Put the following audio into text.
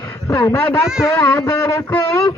বাবা ডাকে আদর করে।